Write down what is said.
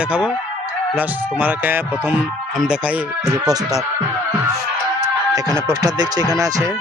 দেখাবো। প্লাস তোমাকে প্রথম আমি দেখাই এই যে পোস্টার, এখানে পোস্টার দেখছি, এখানে আছে।